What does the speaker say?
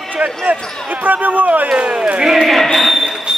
Получает мяч и пробивает.